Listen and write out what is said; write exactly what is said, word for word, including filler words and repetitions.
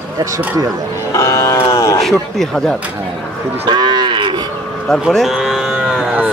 একষট্টি হাজার। একষট্টি হাজার। হ্যাঁ, তিরিশ হাজার। তারপরে?